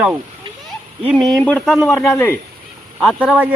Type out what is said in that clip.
ഈ മീൻപിടുത്തം എന്ന് പറഞ്ഞാലേ അത്ര വലിയ.